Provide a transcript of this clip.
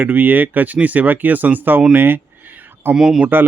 ગઢવીએ કચ્છની સેવાકીય સંસ્થાઓને અમો મોટા.